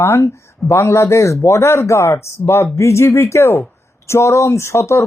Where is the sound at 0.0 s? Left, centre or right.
Left.